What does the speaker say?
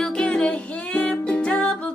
Get a hip double.